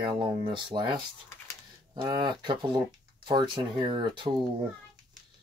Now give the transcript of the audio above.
How long this lasts. A couple little parts in here, a tool.